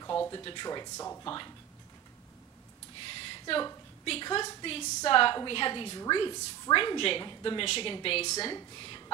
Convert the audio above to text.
Called the Detroit Salt Mine. So because we had these reefs fringing the Michigan Basin,